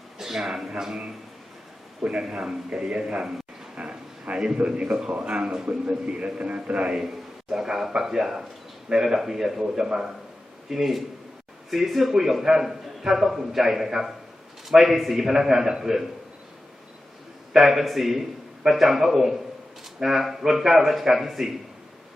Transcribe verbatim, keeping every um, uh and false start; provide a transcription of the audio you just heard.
งามทั้ง คุณธรรม จริยธรรม ท้ายที่สุดนี้ก็ขออ้างกับคุณพระศรีรัตนตรัย สาขาปรัชญาในระดับปริญญาโทจะมา ที่นี่ สีเสื้อคุยของท่านท่านต้องภูมิใจนะครับ ไม่ได้สีพนักงานดับเพลิง แต่เป็นสีประจำพระองค์ นะฮะรัชเกล้ารัชกาลที่สี่